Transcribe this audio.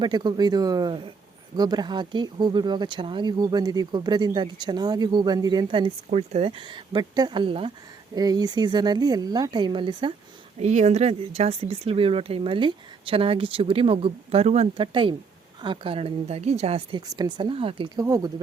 But ಇದು ಗೊಬ್ಬರ ಹಾಕಿ ಹೂ ಬಿಡುವಾಗ ಚೆನ್ನಾಗಿ ಹೂ ಬಂದಿದೆ, ಗೊಬ್ಬರದಿಂದಾಗಿ ಚೆನ್ನಾಗಿ ಹೂ ಬಂದಿದೆ ಅಂತ ಅನಿಸ್ಕೊಳ್ತದೆ. ಬಟ್ ಅಲ್ಲ, ಈ ಸೀಸನಲ್ಲಿ ಎಲ್ಲ ಟೈಮಲ್ಲಿ ಸಹ ಈ ಅಂದರೆ ಜಾಸ್ತಿ ಬಿಸಿಲು ಬೀಳುವ ಟೈಮಲ್ಲಿ ಚೆನ್ನಾಗಿ ಚಿಗುರಿ ಮೊಗ್ಗು ಬರುವಂಥ ಟೈಮ್. ಆ ಕಾರಣದಿಂದಾಗಿ ಜಾಸ್ತಿ ಎಕ್ಸ್ಪೆನ್ಸನ್ನು ಹಾಕಲಿಕ್ಕೆ ಹೋಗೋದು.